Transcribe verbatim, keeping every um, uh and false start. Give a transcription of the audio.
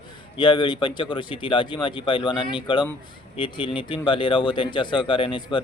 यावेळी पंचक्रोशीतील आजी माजी पैलवानांनी कळंब येथील नितीन भालेराव व त्यांच्या सहकार्याने स्पर्धेत.